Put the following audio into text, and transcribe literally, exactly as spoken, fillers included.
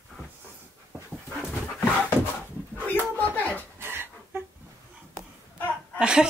Were you on my bed?